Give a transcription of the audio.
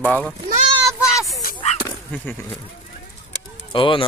Bala. Novas! Oh, não.